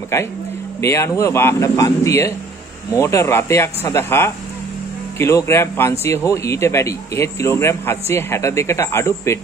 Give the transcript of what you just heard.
මේ අනුව වාහන පන්තිය මෝටර් රථයක් සඳහා කිලෝග්‍රෑම් 500 හෝ ඊට වැඩි, එහෙත් කිලෝග්‍රෑම් 762ට අඩු.